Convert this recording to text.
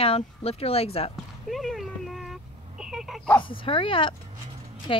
Down, lift her legs up. She says, hurry up. Okay,